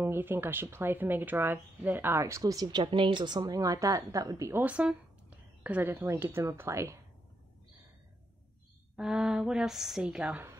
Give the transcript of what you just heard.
You think I should play for Megadrive that are exclusive Japanese or something like that, that would be awesome, because I definitely give them a play. What else Sega?